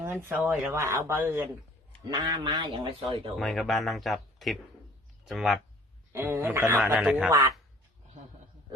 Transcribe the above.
เงินซอยแล้วว่าเอาเบิร์นหน้ามาอย่างไรซอยโด เหมือนกับบ้านนางจับทิพย์จังหวัด เออ มุตมะนั่นแหละครับ ประตูวัด